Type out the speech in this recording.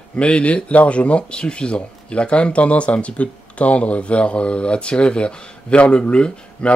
Mais il est largement suffisant. Il a quand même tendance à un petit peu tendre à tirer vers le bleu, mais.